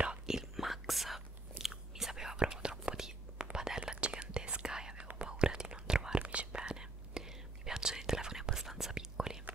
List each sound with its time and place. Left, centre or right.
0.0 s whispering: centre